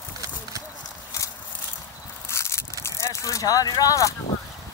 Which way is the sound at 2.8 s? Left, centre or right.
Left.